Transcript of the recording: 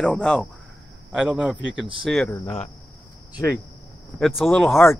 Don't know. I don't know if you can see it or not. Gee, it's a little hard.